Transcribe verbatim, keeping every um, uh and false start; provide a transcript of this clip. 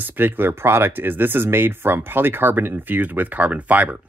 This particular product is this is made from polycarbonate infused with carbon fiber.